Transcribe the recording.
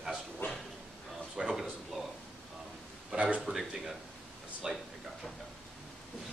Has to work. So I hope it doesn't blow up. But I was predicting a slight pickup. Yeah.